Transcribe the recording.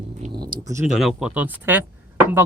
부식은 전혀 없고 어떤 스텝 한.